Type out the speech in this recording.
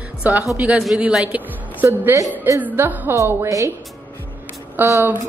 So I hope you guys really like it. So this is the hallway of